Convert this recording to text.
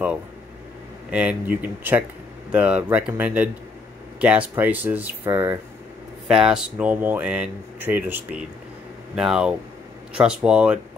And you can check the recommended gas prices for fast, normal, and trader speed. Now, Trust Wallet.